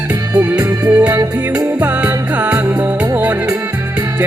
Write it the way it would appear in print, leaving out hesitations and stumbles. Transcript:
พุ่มพวงผิวบางข้างมน